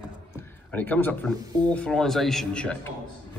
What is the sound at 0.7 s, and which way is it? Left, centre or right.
Speech, centre.